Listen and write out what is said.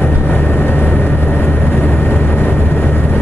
(no speech)